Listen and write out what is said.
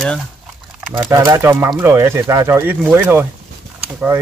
Mà ta đã cho mắm rồi thì ta cho ít muối thôi. Không có.